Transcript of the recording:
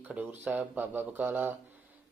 Khadur Sahib, Baba Bakala.